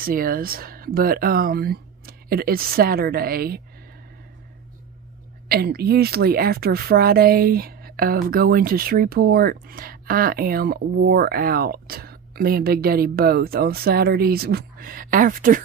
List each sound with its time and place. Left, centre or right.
0.0 s speech: right
5.5 s speech: right